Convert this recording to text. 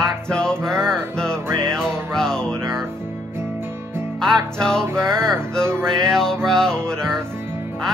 October, the railroad earth. October, the railroad earth.